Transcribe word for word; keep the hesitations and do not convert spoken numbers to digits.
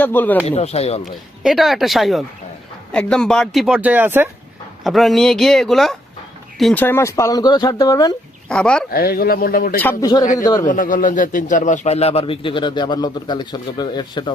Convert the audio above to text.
বলবেন আপনি? এটাও শাহিওয়াল ভাই। এটাও একটা শাহিওয়াল, একদম বাড়তি পর্যায়ে আছে। আপনারা নিয়ে গিয়ে এগুলা তিন ছয় মাস পালন করে ছাড়তে পারবেন, আবার এগুলো মোটামুটি ছাব্বিশশো রেখে দিতে পারবেন। মনে করলেন যে তিন চার মাস পাইলে আবার বিক্রি করে দিয়ে আবার নতুন কালেকশন করবেন, এর সেটা।